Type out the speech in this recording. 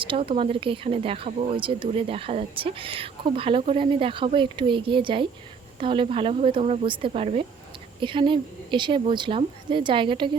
তোমাদেরকে এখানে দেখাবো, ওই যে দূরে দেখা যাচ্ছে, খুব ভালো করে আমি দেখাবো, একটু এগিয়ে যাই তাহলে ভালোভাবে তোমরা বুঝতে পারবে। এখানে এসে বুঝলাম যে জায়গাটা।